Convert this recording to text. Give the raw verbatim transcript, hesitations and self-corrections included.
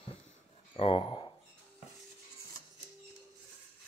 Oh.